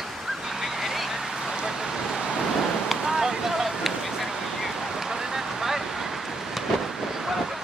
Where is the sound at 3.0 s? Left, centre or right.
Centre.